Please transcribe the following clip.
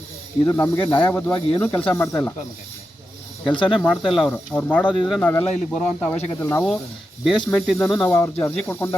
ಇದು ನಮಗೆ ನ್ಯಾಯಬದ್ಧವಾಗಿ ಏನೂ ಕೆಲಸ ಮಾಡ್ತಾಯಿಲ್ಲ, ಕೆಲಸನೇ ಮಾಡ್ತಾಯಿಲ್ಲ ಅವರು. ಅವ್ರು ಮಾಡೋದಿದ್ರೆ ನಾವೆಲ್ಲ ಇಲ್ಲಿ ಬರುವಂಥ ಅವಶ್ಯಕತೆ ಇಲ್ಲ. ನಾವು ಬೇಸ್ಮೆಂಟಿಂದನೂ ನಾವು ಅವ್ರ ಅರ್ಜಿ ಕೊಟ್ಕೊಂಡ.